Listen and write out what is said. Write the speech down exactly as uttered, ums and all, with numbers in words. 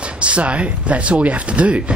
So that's all you have to do.